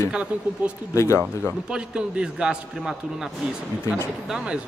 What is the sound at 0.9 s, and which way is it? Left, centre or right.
Speech, left.